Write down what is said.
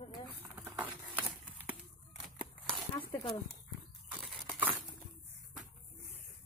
আস্তে করো।